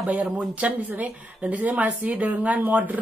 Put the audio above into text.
Bayern Munchen di sini, dan di sini masih dengan